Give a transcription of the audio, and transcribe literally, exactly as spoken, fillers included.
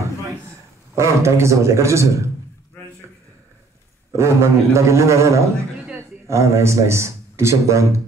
Oh, thank you so much. ఎక్కడ చూసారు? ఓ, మన ఇందాక వెళ్ళింది అదేనా? Nice nice, T shirt బాగుంది.